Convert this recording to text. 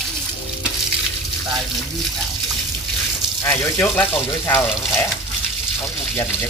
Tay mình dưới sao. Ai vô trước lát con vô sau rồi không khỏe. Có một giành giật.